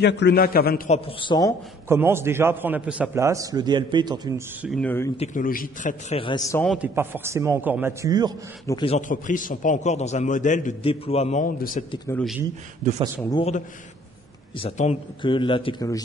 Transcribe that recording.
Bien que le NAC à 23% commence déjà à prendre un peu sa place, le DLP étant une technologie très très récente et pas forcément encore mature, donc les entreprises ne sont pas encore dans un modèle de déploiement de cette technologie de façon lourde. Ils attendent que la technologie